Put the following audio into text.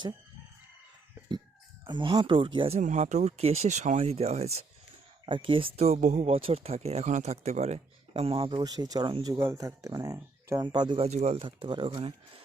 আর মহাপ্রভুর কী আছে? মহাপ্রভুর কেশের সমাধি দেওয়া হয়েছে। আর কেশ তো বহু বছর থাকে, এখনও থাকতে পারে। এবং মহাপ্রভুর সেই চরণ যুগল থাকতে, মানে চরণ পাদুকা যুগল থাকতে পারে ওখানে।